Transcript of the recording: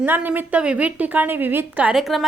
दिनानिमित्त विविध ठिकाणी विविध कार्यक्रम.